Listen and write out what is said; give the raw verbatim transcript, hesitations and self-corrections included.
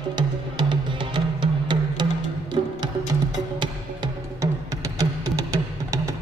(no speech)